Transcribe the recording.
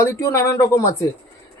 কোয়ালিটিও নানান রকম আছে।